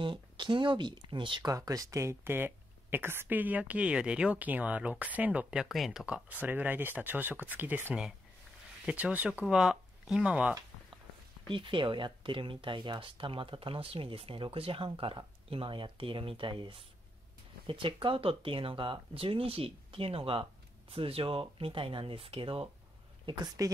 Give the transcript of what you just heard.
金曜日に宿泊していて、エクスペディア経由で料金は6600円とか、それぐらいでした。朝食付きですね。で、朝食は今はビュッフェをやってるみたいで、明日また楽しみですね。6時半から今はやっているみたいです。で、チェックアウトっていうのが12時っていうのが通常みたいなんですけど、エクスペディ